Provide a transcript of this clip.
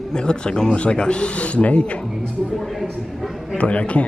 It looks like almost like a snake, but I can't.